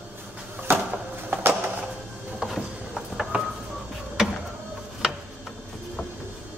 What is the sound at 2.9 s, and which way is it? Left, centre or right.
Music, centre.